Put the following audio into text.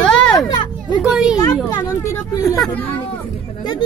Un coniglio! Non tiro più le.